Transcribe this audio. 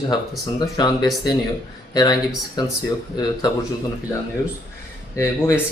Haftasında şu an besleniyor. Herhangi bir sıkıntısı yok. Taburculuğunu planlıyoruz. Bu vesile